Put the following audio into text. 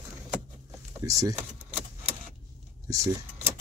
You see? You see?